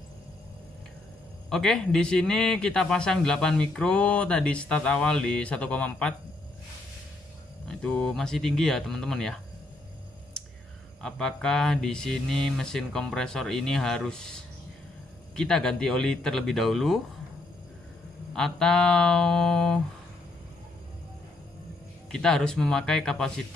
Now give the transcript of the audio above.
Oke, di sini kita pasang 8 mikro, tadi start awal di 1,4. Nah, itu masih tinggi ya teman-teman ya. Apakah di sini mesin kompresor ini harus kita ganti oli terlebih dahulu atau kita harus memakai kapasitor?